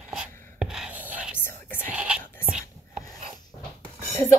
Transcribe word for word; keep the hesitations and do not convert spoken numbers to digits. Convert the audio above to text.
Oh, I'm so excited about this one. Because the